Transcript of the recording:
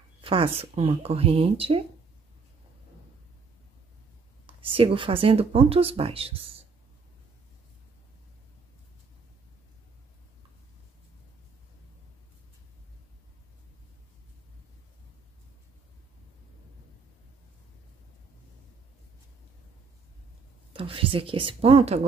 Faço uma corrente, sigo fazendo pontos baixos. Então, fiz aqui esse ponto, agora.